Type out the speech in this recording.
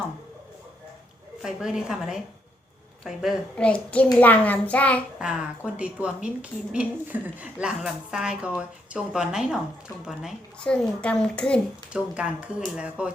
ไฟเบอร์นี่ทำอะไร ไฟเบอร์ ไปกินล้างลำไส้ คนที่ตัวมิ้นขี้มิ้น ล้างลำไส้ก็ช่วงตอนไหนน้องช่วงตอนไหน ส่วนกลางคืน ช่วงกลางคืนแล้วก็